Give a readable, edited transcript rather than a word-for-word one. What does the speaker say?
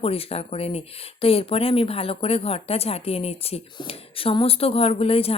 পরিষ্কার করে নিই। তো এরপরে আমি ভালো করে ঘরটা ঝাঁটিয়ে নিচ্ছি। সমস্ত ঘরগুলোই।